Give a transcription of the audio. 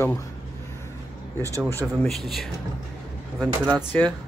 Jeszcze muszę wymyślić wentylację.